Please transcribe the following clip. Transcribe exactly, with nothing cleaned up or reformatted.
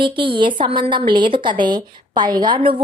నీకు ఏ సంబంధం లేదు కదే. పైగా నువ్వు.